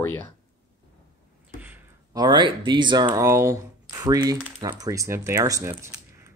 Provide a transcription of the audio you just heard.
You. All right, these are all not pre-snipped, they are snipped.